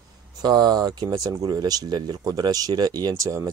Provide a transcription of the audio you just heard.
فكما تنقولوا علاش لا، اللي القدرة الشرائية نتاعو ما.